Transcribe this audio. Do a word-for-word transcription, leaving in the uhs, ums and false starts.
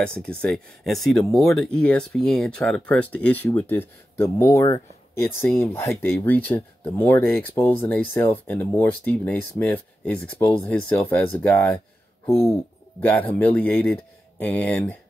Tyson can say. And see, the more the E S P N try to press the issue with this, the more it seemed like they reaching, the more they exposing themselves, and the more Stephen A. Smith is exposing himself as a guy who got humiliated and